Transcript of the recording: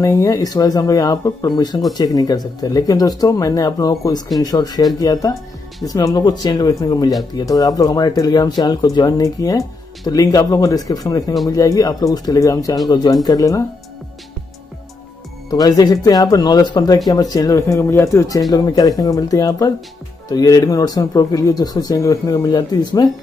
नहीं है, इस वजह से हम लोग यहाँ पर परमिशन को चेक नहीं कर सकते। लेकिन दोस्तों मैंने आप लोगों को स्क्रीनशॉट शेयर किया था जिसमें हम लोग को चेंज लॉग देखने को मिल जाती है। तो अगर आप लोग हमारे टेलीग्राम चैनल को ज्वाइन नहीं किए हैं तो लिंक आप लोगों को डिस्क्रिप्शन में देखने को मिल जाएगी, आप लोग उस टेलीग्राम चैनल को ज्वाइन कर लेना। तो गाइस देख सकते हैं यहाँ पर 9, 10, 15 की हमें चेंज लॉग देखने को मिल जाती है। तो चेंज लॉग में क्या देखने को मिलती है यहाँ पर, तो ये Redmi Note 7 Pro के लिए दोस्तों चेंज लॉग देखने को मिल जाती है, जिसमें।